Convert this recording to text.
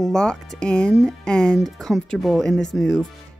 Locked in and comfortable in this move.